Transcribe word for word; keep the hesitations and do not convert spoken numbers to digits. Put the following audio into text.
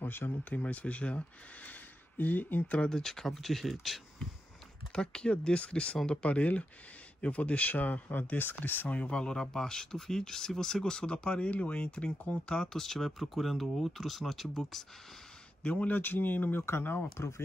Ó, já não tem mais V G A. E entrada de cabo de rede. Tá aqui a descrição do aparelho. Eu vou deixar a descrição e o valor abaixo do vídeo. Se você gostou do aparelho, entre em contato. Se estiver procurando outros notebooks, dê uma olhadinha aí no meu canal, aproveite.